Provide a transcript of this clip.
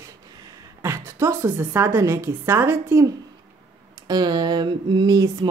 Eto, to su za sada neki savjeti. Mi smo